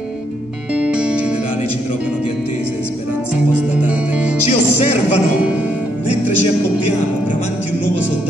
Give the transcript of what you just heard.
I generali ci drogano di attese e speranze postdatate, ci osservano mentre ci accoppiamo, bramanti un nuovo soldato.